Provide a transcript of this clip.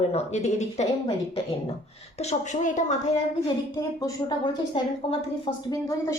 নাও, যদি এদিকটা এম বা এদিকটা এন নাও। তো সবসময় এটা মাথায় রাখবে, যেদিক থেকে প্রশ্নটা বলেছে 7, 3 ফার্স্ট বিন্দু আছে, তো।